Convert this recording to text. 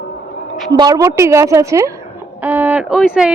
বরবটি গাছ আছে, আর ওই সাইড।